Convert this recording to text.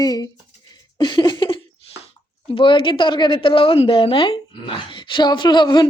বউয়ে কি তরকারিতে লবণ দেয় নাই? না। সব লবণ।